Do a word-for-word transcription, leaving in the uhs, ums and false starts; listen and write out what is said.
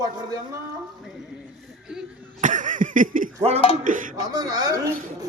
ஓட்டுறது என்ன? குழம்புக்கு. ஆமாங்க.